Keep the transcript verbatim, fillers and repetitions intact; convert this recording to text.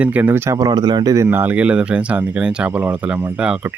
దీనికి ఎందుకు చేపలు పడతలేమంటే ఇది నాలుగే లేదు ఫ్రెండ్స్, అందుకనే చేపలు పడతలేమంటే. అక్కడ.